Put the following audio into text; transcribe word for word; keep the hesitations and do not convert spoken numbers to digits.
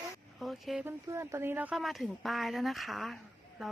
โอเคเพื่อนๆ ตอนนี้เราก็มาถึงปลายแล้วนะคะ เรา